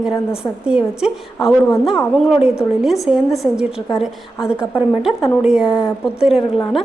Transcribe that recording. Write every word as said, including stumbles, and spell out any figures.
அந்த சக்தியை வச்சு அவர் வந்து அவங்களுடைய தொழிலையும் சேர்ந்து செஞ்சிட்ருக்காரு. அதுக்கப்புறமேட்டு தன்னுடைய புத்திரர்களான.